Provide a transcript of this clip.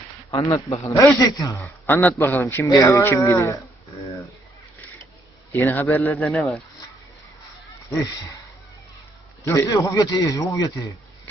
Anlat bakalım. Ne çektin? Anlat bakalım kim geliyor, kim gidiyor. Yeni haberlerde ne var? Hiç. Götürüyor, hum getiriyor, hum getiriyor.